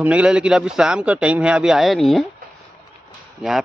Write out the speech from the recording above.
घूमने के लिए, लेकिन अभी शाम का टाइम है, अभी आया नहीं है। यहाँ।